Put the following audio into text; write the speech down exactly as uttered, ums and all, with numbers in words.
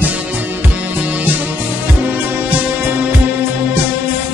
(no speech)